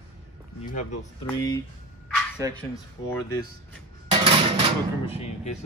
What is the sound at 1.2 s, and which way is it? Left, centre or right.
Speech, centre.